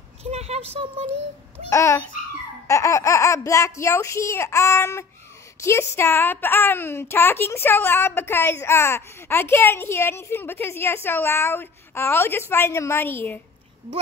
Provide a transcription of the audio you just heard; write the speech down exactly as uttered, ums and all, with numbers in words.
Can I have some money, please? Uh, uh, uh, uh, uh Black Yoshi, um, can you stop, um, talking so loud because, uh, I can't hear anything because you're so loud. Uh, I'll just find the money.